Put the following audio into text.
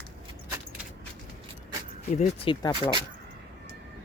இது சீத்தாப்பழம்.